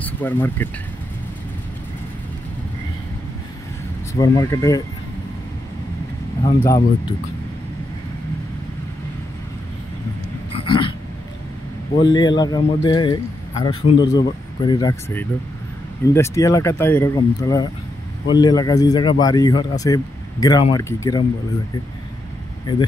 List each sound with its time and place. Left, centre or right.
0.0 s speech: centre
4.1 s speech: centre
6.4 s speech: centre
10.5 s a sound: centre
12.0 s speech: centre